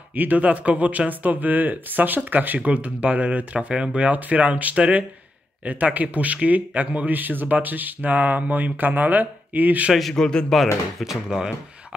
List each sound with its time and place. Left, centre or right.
0.1 s speech: right
10.1 s speech: centre
11.0 s speech: centre